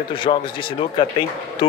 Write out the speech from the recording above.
Jogos de sinuca tem tudo.